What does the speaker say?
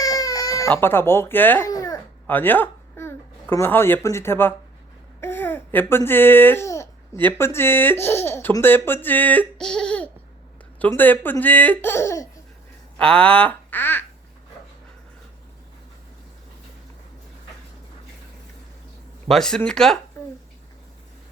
아빠 다 먹을게. 아니야? 그러면 하원 예쁜 짓 해봐. 예쁜 짓. 예쁜 짓. 좀 더 예쁜 짓. 좀 더 예쁜 짓. 아. 맛있습니까? 응.